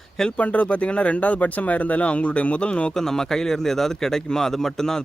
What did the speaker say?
Help பண்ணுறது பார்த்தீங்கன்னா ரெண்டாவது பட்சமாக இருந்தாலும் அவங்களுடைய முதல் நோக்கம் நம்ம கையிலேருந்து ஏதாவது கிடைக்குமா அது மட்டும்தான்.